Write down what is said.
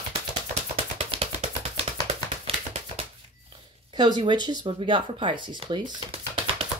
Cozy Witches, what do we got for Pisces, please?